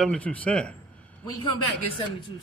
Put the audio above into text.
72 cents. When you come back, get 72.